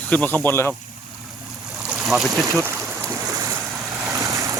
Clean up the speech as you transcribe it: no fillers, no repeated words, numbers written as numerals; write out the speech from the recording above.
ขึ้นมาข้างบนเลยครับ มาเป็นชุดๆ